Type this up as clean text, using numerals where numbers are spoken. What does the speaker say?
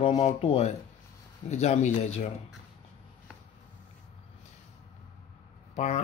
આવતું હોય એટલે જામી જાય છે.